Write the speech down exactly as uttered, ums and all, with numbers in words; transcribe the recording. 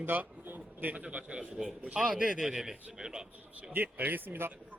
네. 가져가셔가지고 보시고 아, 네네네네. 연락 주십시오. 예, 알겠습니다.